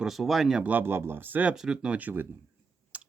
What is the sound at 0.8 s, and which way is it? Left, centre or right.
Speech, right.